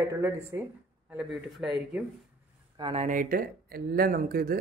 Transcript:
ആയിട്ടുള്ള ഡിസൈൻ നല്ല ബ്യൂട്ടിഫുൾ ആയിരിക്കും കാണാനായിട്ട്. എല്ലാം നമുക്കിത്.